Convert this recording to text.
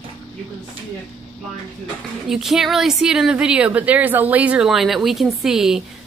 You can see it flying through the You can't really see it in the video, but there is a laser line that we can see.